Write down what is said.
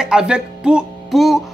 Avec pour.